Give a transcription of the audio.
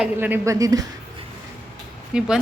ಆಗಿಲ್ಲ ನೀವು ಬಂದಿದ್ದು. ನೀವು ಬಂದು.